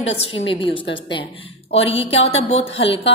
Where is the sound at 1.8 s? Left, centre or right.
Left.